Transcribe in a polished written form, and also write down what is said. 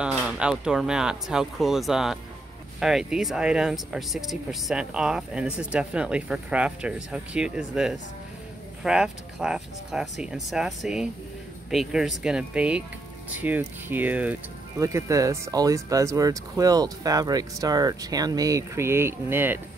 outdoor mats. How cool is that? All right, these items are 60% off, and this is definitely for crafters. How cute is this? Craft, class, classy, and sassy. Baker's gonna bake. Too cute. Look at this. All these buzzwords. Quilt, fabric, starch, handmade, create, knit.